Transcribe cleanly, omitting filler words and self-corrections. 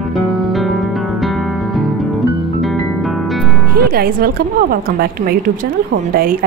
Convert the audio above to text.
Hey guys, welcome or welcome back to my YouTube channel Home Diary.